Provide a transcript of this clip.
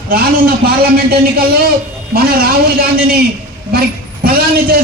రానున్న పార్లమెంట్ ఎన్నికల్లో మన రాహుల్ గాంధీని మరి ప్రధాని.